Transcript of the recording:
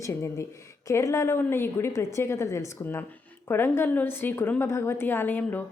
చెందింది. కేరళలో ఉన్న ఈ గుడి ప్రత్యేకతలు తెలుసుకుందాం. కొడంగల్లో శ్రీ కురుంబ భగవతి ఆలయంలో.